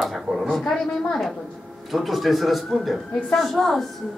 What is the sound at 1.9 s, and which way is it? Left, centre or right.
Speech, centre.